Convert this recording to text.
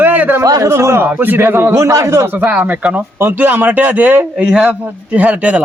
বোন আসো তো। যা আমি কেন। তুই আমার টেয়া দে, এই হ্যাঁ হ্যাঁ টেয়া।